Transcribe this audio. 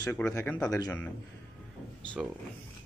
করে থাকেন তাদের জন্য। সো।